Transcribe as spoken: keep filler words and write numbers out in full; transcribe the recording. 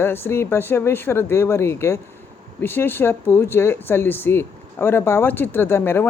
ಶ್ರೀ ಬಸವೇಶ್ವರ ದೇವರಿಗೆ ವಿಶೇಷ ಪೂಜೆ ಸಲ್ಲಿಸಿ ಅವರ ಭಾವಚಿತ್ರದ ಮೆರವಣಿಗೆ.